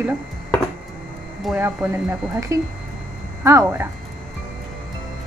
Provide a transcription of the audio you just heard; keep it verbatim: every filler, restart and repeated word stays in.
Voy a poner mi aguja aquí. Ahora,